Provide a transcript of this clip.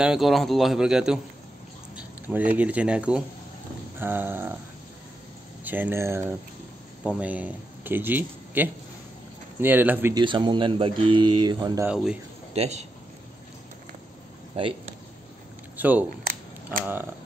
Assalamualaikum warahmatullahi wabarakatuh. Kembali lagi di channel aku, channel Pome KG. Okay. Ini adalah video sambungan bagi Honda Wave Dash. Baik. So,